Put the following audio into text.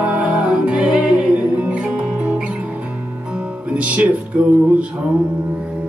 When the shift goes home.